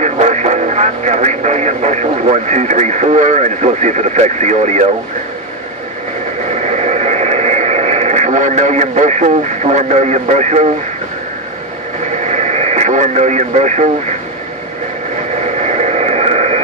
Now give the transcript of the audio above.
Bushels, 3 million bushels, 1, 2, 3, 4. I just want to see if it affects the audio. 4 million bushels, 4 million bushels, 4 million bushels.